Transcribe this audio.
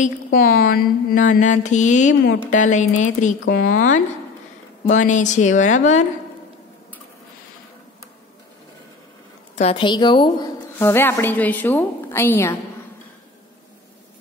ત્રિકોણ નાનાથી મોટા લઈને ત્રિકોણ બને છે, બરાબર? તો આ થઈ ગયું. હવે આપણે જોઈશું અહીંયા.